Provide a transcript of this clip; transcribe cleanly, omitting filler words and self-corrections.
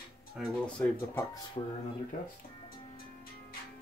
I will save the pucks for another test.